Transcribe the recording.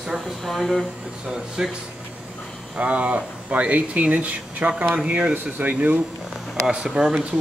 Surface grinder. It's a 6 by 18 inch chuck on here. This is a new Suburban